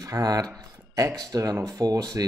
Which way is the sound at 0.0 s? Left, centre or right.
Right.